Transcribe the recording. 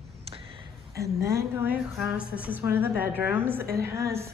And then going across, this is one of the bedrooms. It has